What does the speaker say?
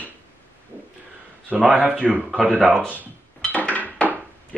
So now I have to cut it out.